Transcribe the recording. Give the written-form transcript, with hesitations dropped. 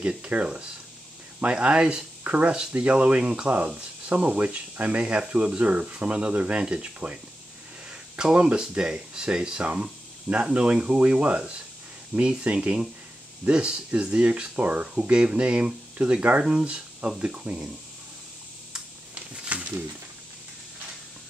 Get careless. My eyes caress the yellowing clouds, some of which I may have to observe from another vantage point. Columbus Day, say some, not knowing who he was. Me thinking, this is the explorer who gave name to the Gardens of the Queen. Yes, indeed.